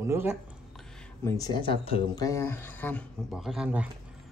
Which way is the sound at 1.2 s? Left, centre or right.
Centre.